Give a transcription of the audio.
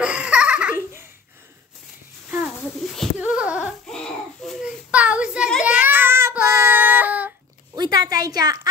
Pauză de apă! Uitați aici.